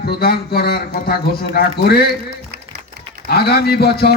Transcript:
প্রদান করার কথা ঘোষণা করে আগামী বছর।